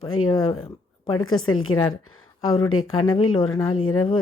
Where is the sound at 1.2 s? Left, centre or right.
Left.